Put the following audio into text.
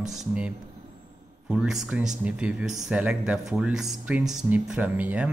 Snip, full screen snip. If you select the full screen snip from here,